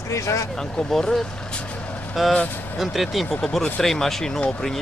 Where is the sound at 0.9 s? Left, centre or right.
Centre.